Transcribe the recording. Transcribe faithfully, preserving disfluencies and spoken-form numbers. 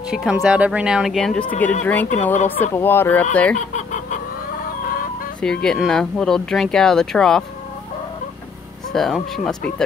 She comes out every now and again just to get a drink and a little sip of water up there. So you're getting a little drink out of the trough. So she must be thirsty.